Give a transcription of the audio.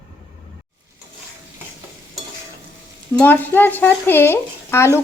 মশলার সাথে আলু।